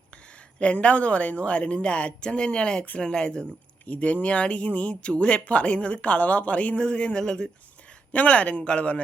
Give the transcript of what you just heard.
രണ്ടാമത് പറയുന്നു അരുണിന്റെ അച്ഛൻ തന്നെയാണ് ആക്സിഡന്റ് ആയതെന്ന്. ഇത് തന്നെയാണ് ഈ നീ ചൂലെ പറയുന്നത്, കളവാ പറയുന്നത് എന്നുള്ളത്. ഞങ്ങളാരെങ്കിലും കളവ് പറഞ്ഞാൽ?